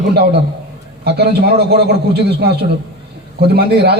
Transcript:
అనుకుంటా ఉన్నారు. అక్కడ నుంచి మనోడు ఒక్కొక్కడు కుర్చీ తీసుకుని వస్తాడు. కొద్దిమంది రాలే.